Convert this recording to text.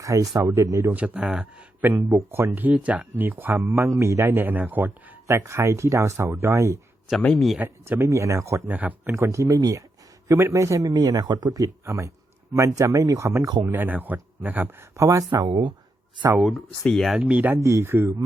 ใครเสาเด่นในดวงชะตา เป็นบุคคลที่จะมีความมั่งมีได้ในอนาคต แต่ใครที่ดาวเสาร์ด้อยจะไม่มีอนาคตนะครับ เป็นคนที่ไม่มีคือไม่ใช่ไม่มีอนาคตพูดผิดเอาใหม่ มันจะไม่มีความมั่นคงในอนาคตนะครับ เพราะว่าเสาเสียมีด้านดีคือ